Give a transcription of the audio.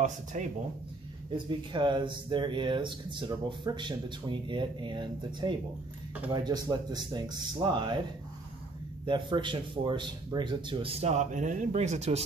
The table is because there is considerable friction between it and the table. If I just let this thing slide, that friction force brings it to a stop, and it brings it to a